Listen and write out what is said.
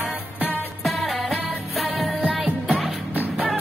Like that.